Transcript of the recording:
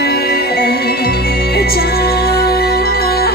Cha.